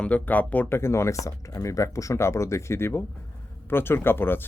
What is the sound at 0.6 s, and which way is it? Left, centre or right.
Speech, left.